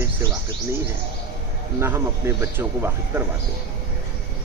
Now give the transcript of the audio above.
से वाकिफ़ नहीं हैं, न हम अपने बच्चों को वाकिफ़ करवाते हैं।